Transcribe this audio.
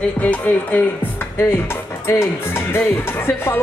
Ei, ei, ei, ei, ei, ei, ei. Cê falou.